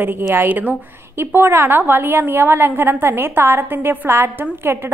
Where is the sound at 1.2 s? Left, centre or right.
Right.